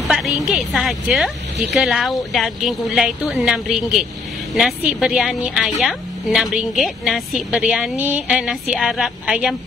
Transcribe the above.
RM4 sahaja. Jika lauk daging gulai tu RM6. Nasi biryani ayam RM6, nasi Arab ayam.